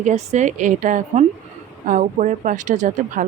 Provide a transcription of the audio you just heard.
গেছে। এটা এখন উপরের পাশটা যাতে ভালো।